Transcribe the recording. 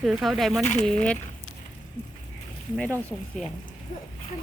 คือเขาไดมอนด์เฮด ไม่ต้องส่งเสียง